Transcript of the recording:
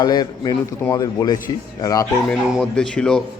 সকালের মেনু তো তোমাদের বলেছি, রাতের মেনুর মধ্যে ছিল।